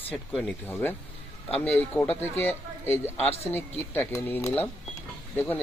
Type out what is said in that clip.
Set করে নিতে হবে। আমি এই কৌটা থেকে এই যে আর্সেনিক কিটটাকে নিয়ে নিলাম। দেখুন।